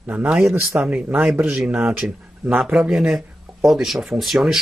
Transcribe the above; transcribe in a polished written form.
Na najjednostavniji, najbrži način napravljene, odlično funkcionišu.